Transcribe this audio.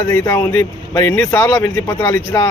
అవుతా ఉంది. మరి ఎన్నిసార్లు వినతి పత్రాలు ఇచ్చినా.